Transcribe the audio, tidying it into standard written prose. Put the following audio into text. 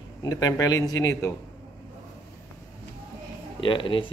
Ini tempelin sini tuh. Ya, ini.